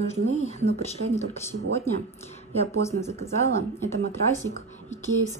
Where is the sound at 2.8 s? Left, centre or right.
Centre.